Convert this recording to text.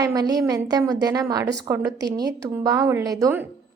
ಟೈಮಲ್ಲಿ ಮೆಂತ್ಯ ಮುದ್ದೆನ ಮಾಡಿಸ್ಕೊಂಡು ತಿನ್ನಿ, ತುಂಬ ಒಳ್ಳೆಯದು.